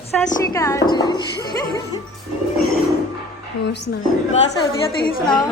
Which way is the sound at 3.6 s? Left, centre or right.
Left.